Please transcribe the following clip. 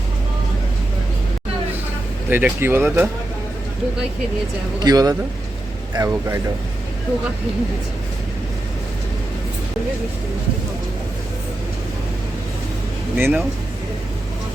তো এটা কি বলো তো? বোকাই খেয়ে নিয়েছে। কি বলো তো? অ্যাভোকাডো। বোকা খেয়ে নিয়েছে। মিষ্টি মিষ্টি খাবো। নিয়ে নাও।